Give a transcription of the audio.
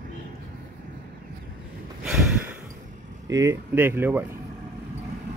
ये देख लो भाई।